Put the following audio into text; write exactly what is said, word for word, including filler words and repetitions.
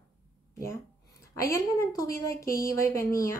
¿Ya? Hay alguien en tu vida que iba y venía.